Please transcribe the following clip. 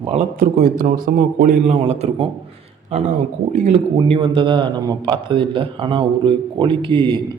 வளர்த்துருக்கோம், இத்தனை வருஷமாக கோழிகள்லாம் வளர்த்துருக்கோம். ஆனால் கோழிகளுக்கு உண்ணி வந்ததாக நம்ம பார்த்ததே இல்லை. ஆனால் ஒரு கோழிக்கு.